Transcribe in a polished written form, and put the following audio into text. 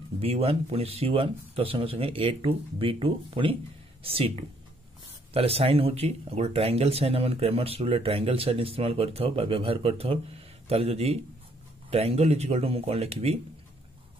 B1, ପୁଣି C1, ତ ସଙ୍ଗେ ସଙ୍ଗେ A2, B2, ପୁଣି C2। ତାହେଲେ ସାଇନ୍ ହେଉଛି ଗୋଟେ ଟ୍ରାଇଙ୍ଗଲ ସାଇନ୍। ଆମେ କ୍ରେମର୍ସ ରୁଲ୍ରେ ଟ୍ରାଇଙ୍ଗଲ ସାଇନ୍ ଇସ୍ତେମାଲ କରିଥାଉ ବା ବ୍ୟବହାର କରିଥାଉ। ତାହେଲେ ଯଦି triangle is equal to ମୁଁ କ'ଣ ଲେଖିବି?